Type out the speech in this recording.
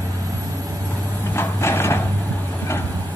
(no speech)